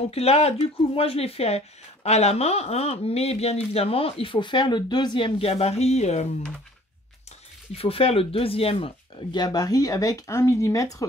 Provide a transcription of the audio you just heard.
Donc là, du coup, moi, je l'ai fait à la main, hein, mais bien évidemment, il faut faire le deuxième gabarit. Il faut faire le deuxième gabarit avec 1 mm.